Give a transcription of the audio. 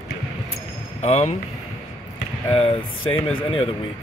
Same as any other week.